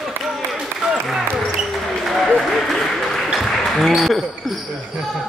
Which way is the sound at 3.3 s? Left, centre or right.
Centre.